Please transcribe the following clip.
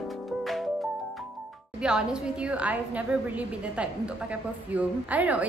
To be honest with you, I've never really been the type untuk pakai perfume. I don't know,